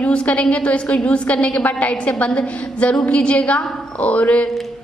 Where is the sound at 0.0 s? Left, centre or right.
Left.